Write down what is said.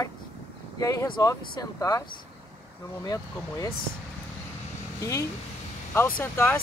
E aí resolve sentar-se num momento como esse e, ao sentar-se,